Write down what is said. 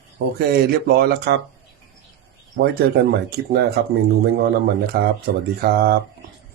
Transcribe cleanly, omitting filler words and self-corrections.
โอเค เรียบร้อยแล้วครับ ไว้เจอกันใหม่คลิปหน้าครับ เมนูไม่ง้อน้ำมันนะครับ สวัสดีครับ